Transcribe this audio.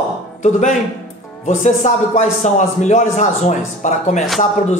Tudo bem? Você sabe quais são as melhores razões para começar a produzir?